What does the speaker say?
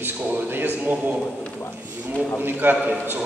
Міського голови дає змогу йому уникати цього.